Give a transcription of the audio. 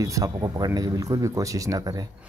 सांपों को पकड़ने की बिल्कुल भी कोशिश ना करें।